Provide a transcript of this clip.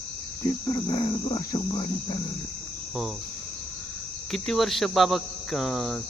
तीच प्रकार अशोक बाबांनी चालवली. हो. किती वर्ष बाबा?